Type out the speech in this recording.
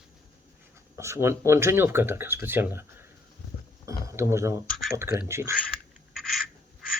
Łączeniówka taka specjalna. To można odkręcić.